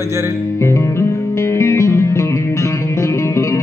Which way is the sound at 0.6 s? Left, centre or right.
Left.